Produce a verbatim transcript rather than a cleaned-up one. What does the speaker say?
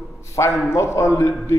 Find not only big.